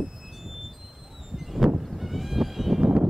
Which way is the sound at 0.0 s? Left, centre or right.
Centre.